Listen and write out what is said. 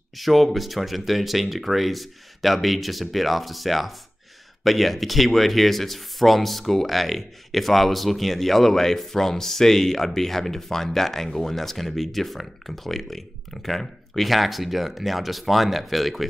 sure, because 213 degrees, that would be just a bit after south. But yeah, the key word here is it's from school A. If I was looking at the other way from C, I'd be having to find that angle, and that's going to be different completely, okay? We can actually now just find that fairly quickly.